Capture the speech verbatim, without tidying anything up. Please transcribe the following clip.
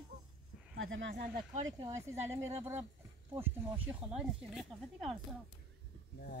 بعد مثلا در کاری که واسه زله می‌ره برا پشت ماشی خلای نشه به خفه دیگه. نه.